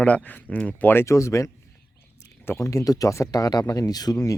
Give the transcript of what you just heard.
আপনারা পরে চষবেন, তখন কিন্তু চষার টাকাটা আপনাকে শুধু।